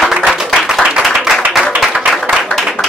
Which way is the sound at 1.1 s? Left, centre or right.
Centre.